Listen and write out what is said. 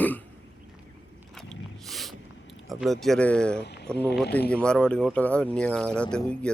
આપણે અત્યારે કરનૂર વટીને જે મારવાડી હોટલ આવે ને ત્યાં રાતે સુઈ ગયા.